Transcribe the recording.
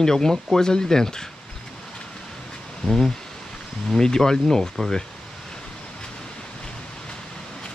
Tem alguma coisa ali dentro. Meio de óleo de novo pra ver.